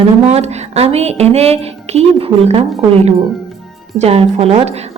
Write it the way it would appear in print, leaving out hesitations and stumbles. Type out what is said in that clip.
জনমত আমি এনে কি ভুল কাম কৰিলোঁ, যাৰ ফলত?